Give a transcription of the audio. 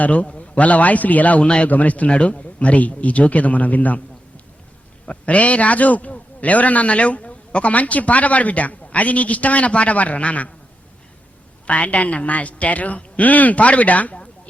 వాళ్ళ వాయిస్లు ఎలా ఉన్నాయో గమనిస్తున్నాడు. మరి ఈ జోకేదో మనం విందాం. రే రాజు, లేవురా నాన్న లేవు, ఒక మంచి పాట పాడు బిడ్డ. అది నీకు ఇష్టమైన పాట పాడరా నాన్న. పాడన్న మాస్టరు. పాడు బిడ్డ.